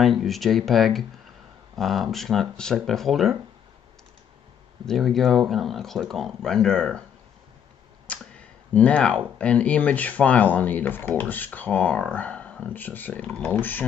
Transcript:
Use JPEG. I'm just gonna select my folder. There we go, and I'm gonna click on render. Now, an image file I need, of course, car. Let's just say motion.